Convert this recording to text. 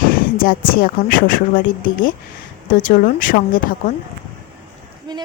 যাচ্ছি এখন শ্বশুরবাড়ির দিকে। তো চলুন সঙ্গে থাকুন।